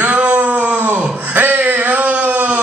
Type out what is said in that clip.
Oh! Oh!